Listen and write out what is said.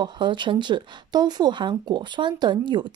合橙子都富含果酸等有。